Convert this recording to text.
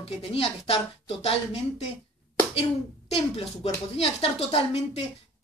Porque tenía que estar totalmente... Era un templo su cuerpo, tenía que estar totalmente.